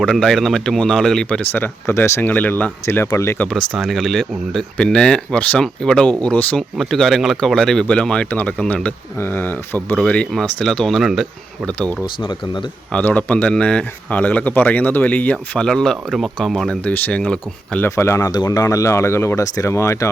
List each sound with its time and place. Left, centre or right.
0.0 s speech: centre
1.9 s speech: left
2.3 s speech: left
2.9 s speech: left
3.8 s speech: centre
9.1 s speech: left
10.6 s speech: centre
11.6 s speech: centre
15.5 s speech: centre
16.8 s speech: centre
17.8 s speech: left
18.2 s speech: left